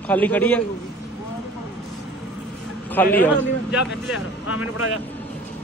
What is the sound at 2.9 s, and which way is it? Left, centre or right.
A man's voice, centre.